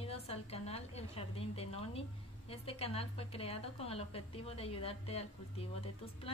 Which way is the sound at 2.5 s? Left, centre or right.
Centre.